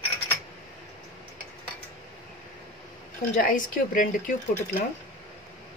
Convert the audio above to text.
கொஞ்சம் ice cube 2 cube போட்டுக்கலாம்.